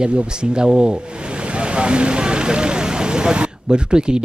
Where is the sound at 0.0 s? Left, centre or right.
Right.